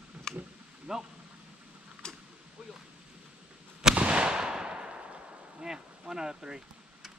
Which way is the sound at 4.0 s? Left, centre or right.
Right.